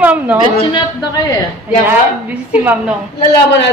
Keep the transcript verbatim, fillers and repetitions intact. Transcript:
Ma'am Nong. Chinat na kayo eh. Ayan, busy si Ma'am Nong. Lalaman.